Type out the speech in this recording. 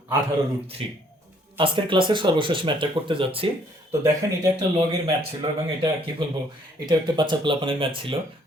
18 √3। আজকের ক্লাসের সর্বশেষ ম্যাথটা করতে যাচ্ছি। তো দেখেন, এটা একটা লগের ম্যাথ ছিল এবং এটা কি বলবো, এটা একটা বাচ্চা পোলাপানের ম্যাথ ছিল।